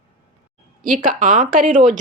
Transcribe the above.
ఇక ఆఖరి రోజు.